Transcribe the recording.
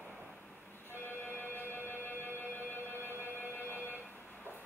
(no speech)